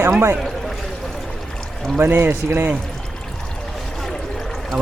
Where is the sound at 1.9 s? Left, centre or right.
Right.